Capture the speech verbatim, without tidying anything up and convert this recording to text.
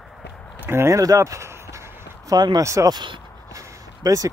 And I ended up finding myself basically